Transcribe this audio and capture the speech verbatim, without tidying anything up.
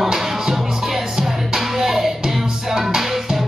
Show these cats how to do that. Down south bitch.